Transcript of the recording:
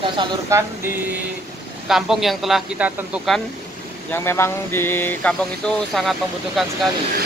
Kita salurkan di kampung yang telah kita tentukan, yang memang di kampung itu sangat membutuhkan sekali.